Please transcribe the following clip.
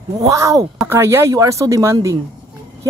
Wow! Macaria, you are so demanding.